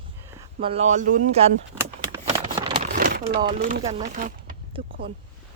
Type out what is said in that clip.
มารอลุ้นกัน มารอลุ้นกันนะคะทุกคน